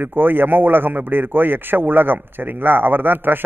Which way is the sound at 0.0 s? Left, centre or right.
Right.